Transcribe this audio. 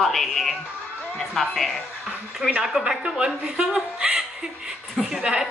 Lately, and it's not fair. Can we not go back to Wonpil? Do that.